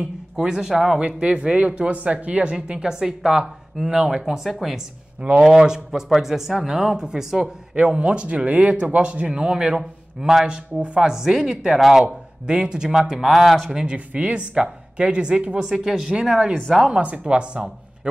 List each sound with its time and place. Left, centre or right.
0.4 s speech: centre
0.9 s speech: right; by 4.8 s centre
5.2 s speech: centre
7.7 s speech: right
9.3 s speech: centre
9.8 s a man's voice: centre
10.4 s speech: right
11.1 s speech: centre
12.4 s speech: centre
13.7 s speech: centre
13.9 s speech: right
15.7 s speech: centre
16.1 s speech: centre